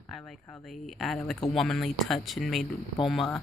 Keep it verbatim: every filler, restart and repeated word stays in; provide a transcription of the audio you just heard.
I like how they added like a womanly touch and made Bulma.